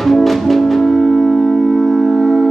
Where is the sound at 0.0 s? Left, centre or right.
Centre.